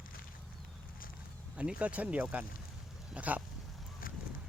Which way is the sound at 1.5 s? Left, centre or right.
Right.